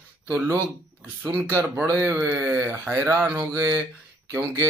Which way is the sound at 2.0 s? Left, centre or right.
Right.